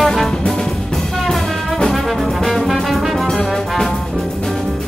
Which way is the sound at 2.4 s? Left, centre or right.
Centre.